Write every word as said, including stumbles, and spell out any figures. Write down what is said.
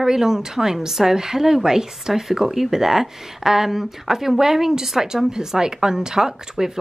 Very long time. So hello waist, I forgot you were there. Um, I've been wearing just like jumpers like untucked with